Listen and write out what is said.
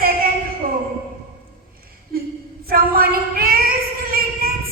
Second home. From morning prayers to late night.